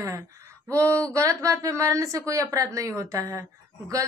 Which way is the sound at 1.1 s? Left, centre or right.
Right.